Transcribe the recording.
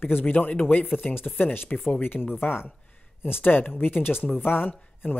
Because we don't need to wait for things to finish before we can move on. Instead, we can just move on, and when